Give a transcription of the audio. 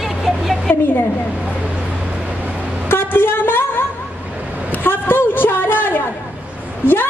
Yekemîn e. Qetlîama 74 ye. Ya.